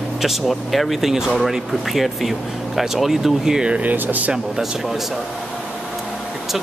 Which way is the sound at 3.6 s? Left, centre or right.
Right.